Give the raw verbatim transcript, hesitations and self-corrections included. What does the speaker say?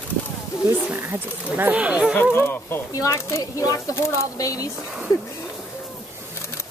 This one, I just love this. He likes to he likes to hoard all the babies.